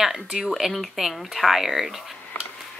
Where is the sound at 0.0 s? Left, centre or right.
Centre.